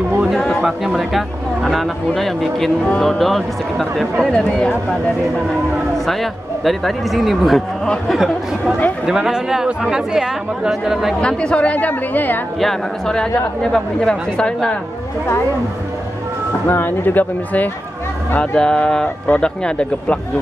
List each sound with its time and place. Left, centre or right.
0.4 s a sound: centre
0.7 s speech: centre
4.3 s speech: centre
6.6 s speech: centre
11.1 s a woman's voice: centre
12.5 s speech: centre
16.6 s a woman's voice: left; by 20.2 s centre